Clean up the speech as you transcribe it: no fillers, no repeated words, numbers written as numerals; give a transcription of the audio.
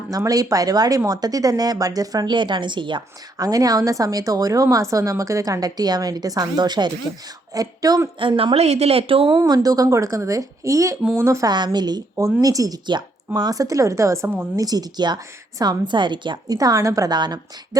നമ്മൾ ഈ പരിപാടി മൊത്തത്തിൽ തന്നെ ബഡ്ജറ്റ് ഫ്രണ്ട്ലി ആയിട്ടാണ് ചെയ്യുക. അങ്ങനെ ആവുന്ന സമയത്ത് ഓരോ മാസവും നമുക്കിത് കണ്ടക്ട് ചെയ്യാൻ വേണ്ടിയിട്ട് സന്തോഷമായിരിക്കും. നമ്മൾ ഇതിൽ ഏറ്റവും മുൻതൂക്കം കൊടുക്കുന്നത് ഈ മൂന്ന് ഫാമിലി ഒന്നിച്ചിരിക്കുക, മാസത്തിലൊരു ദിവസം ഒന്നിച്ചിരിക്കുക, സംസാരിക്കുക, ഇതാണ് പ്രധാനം. ഇത്.